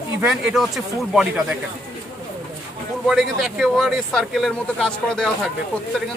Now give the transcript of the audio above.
Even এটা হচ্ছে ফুল বডিটা দেখেন, ফুল বডি কিন্তু একেবারে সার্কেলের মতো কাজ করা দেওয়া থাকবে। প্রত্যেকটা।